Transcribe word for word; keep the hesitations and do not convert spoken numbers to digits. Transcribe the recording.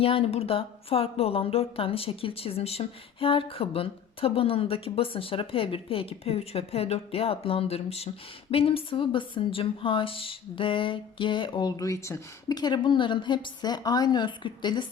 Yani burada farklı olan dört tane şekil çizmişim. Her kabın tabanındaki basınçlara P bir, P iki, P üç ve P dört diye adlandırmışım. Benim sıvı basıncım H, D, G olduğu için bir kere bunların hepsi aynı özkütleli.